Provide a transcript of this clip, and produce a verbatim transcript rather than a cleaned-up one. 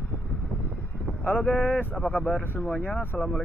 Halo guys, apa kabar semuanya? Assalamualaikum.